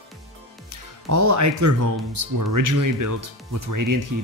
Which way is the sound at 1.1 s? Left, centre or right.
Right.